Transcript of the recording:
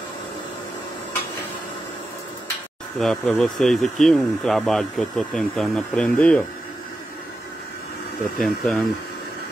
Mostrar para vocês aqui um trabalho que eu estou tentando aprender, ó. Tô tentando.